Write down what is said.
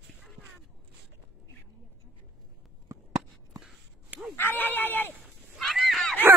Ari, ari, ari, ari.